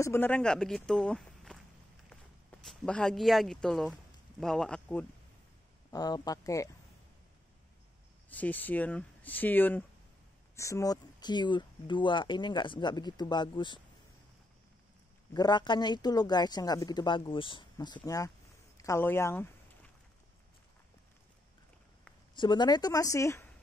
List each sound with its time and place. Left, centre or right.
0.0 s speech: centre
2.6 s speech: centre
5.9 s speech: centre
8.3 s speech: centre
15.3 s speech: centre
18.8 s a sound: centre
22.3 s speech: centre